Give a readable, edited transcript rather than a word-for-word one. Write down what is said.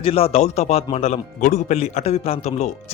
జిల్లా దౌలతాబాద్ మండలం గొడుగుపల్లి అటవీ ప్రాంతంలో.